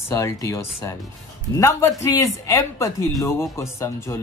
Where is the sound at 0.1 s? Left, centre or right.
Centre.